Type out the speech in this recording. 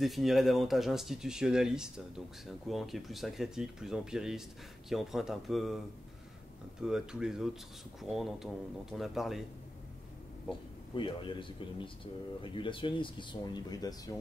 Définirait davantage institutionnaliste, donc c'est un courant qui est plus syncrétique, plus empiriste, qui emprunte un peu à tous les autres sous-courants dont on a parlé. Bon. Oui, alors il y a les économistes régulationnistes qui sont une hybridation.